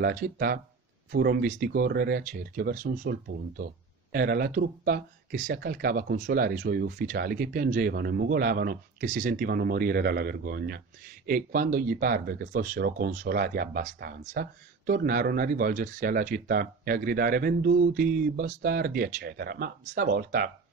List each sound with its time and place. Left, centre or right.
0.0 s speech: right